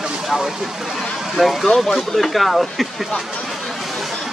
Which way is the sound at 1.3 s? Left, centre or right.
Centre.